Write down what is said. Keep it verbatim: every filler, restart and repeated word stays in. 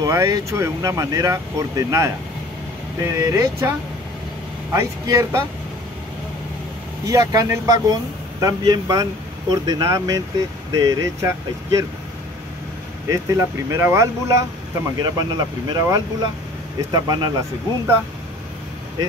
Lo ha hecho de una manera ordenada, de derecha a izquierda, y acá en el vagón también van ordenadamente de derecha a izquierda. Esta es la primera válvula, estas mangueras van a la primera válvula, estas van a la segunda.